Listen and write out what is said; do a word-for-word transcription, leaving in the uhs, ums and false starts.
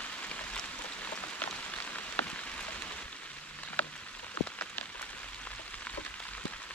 (no speech)